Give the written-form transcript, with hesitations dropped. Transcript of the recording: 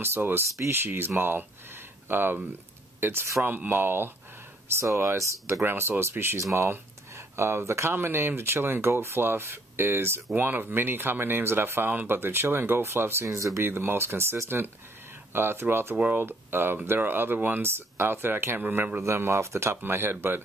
Grammostola species Maul. It's from Maul, so it's the Grammostola species Maul. The common name, the Chilean Goat Fluff, is one of many common names that I found, but the Chilean Goat Fluff seems to be the most consistent throughout the world. There are other ones out there. I can't remember them off the top of my head, but